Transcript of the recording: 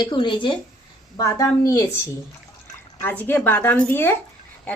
দেখুন, এই যে বাদাম নিয়েছি আজকে, বাদাম দিয়ে।